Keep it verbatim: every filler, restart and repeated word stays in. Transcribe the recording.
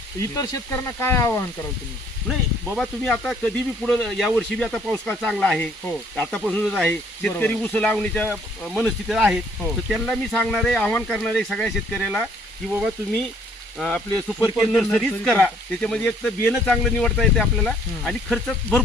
इतर शेतकऱ्यांना काय आवाहन कराल तुम्ही? नाही बाबा, तुम्ही आता कधी बी पुढं, या वर्षी बी आता पाऊस काळ चांगला आहे, हो आतापासूनच आहे, शेतकरी ऊस लावण्याच्या अ, मनस्थितीत आहे. हो. तर त्यांना मी सांगणार आहे, आव्हान करणार आहे सगळ्या शेतकऱ्याला की बाबा तुम्ही अ, आपले सुपर केन नर्सरीच करा. त्याच्यामध्ये एक तर बियाणं चांगलं निवडता येते आपल्याला आणि खर्च भरपूर.